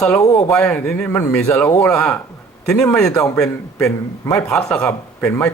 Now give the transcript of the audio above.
สระอุออกไป ทีนี้มันมีสระอุแล้วฮะ ทีนี้มันจะต้องเป๋นไม้ผัดแล้วครับ เป๋นไม้